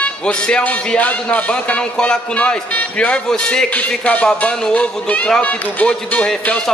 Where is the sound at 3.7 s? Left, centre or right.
Left.